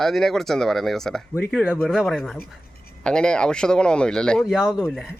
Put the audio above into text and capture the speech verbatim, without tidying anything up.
അതിനെക്കുറിച്ച് എന്താ പറയുന്നത് ജോസേട്ടാ? ഒരിക്കലും ഇല്ല, വെറുതെ പറയുന്ന. അങ്ങനെ ഔഷധ ഗുണമൊന്നുമില്ലല്ലേ? യാതൊന്നുമില്ല.